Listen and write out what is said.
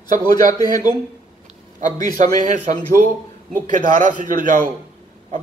सब हो जाते हैं गुम। अब भी समय है, समझो, मुख्य धारा से जुड़ जाओ।